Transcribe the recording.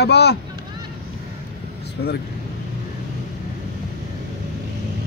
Spinner.